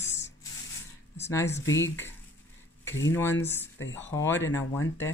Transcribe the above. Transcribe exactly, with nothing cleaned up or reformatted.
It's nice big green ones. They're hard and I want that.